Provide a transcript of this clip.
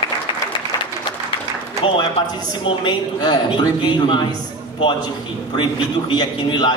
Bom, é a partir desse momento ninguém mais pode rir. Proibido rir aqui no Hilário.